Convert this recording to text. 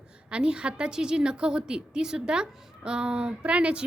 आणि हाताची जी नखं होती तीसुद्धा प्राण्याची.